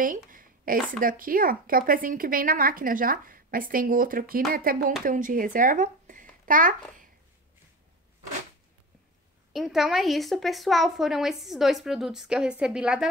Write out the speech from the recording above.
É esse daqui, ó, que é o pezinho que vem na máquina já. Mas tem outro aqui, né? Até bom ter um de reserva, tá? Então, é isso, pessoal. Foram esses dois produtos que eu recebi lá da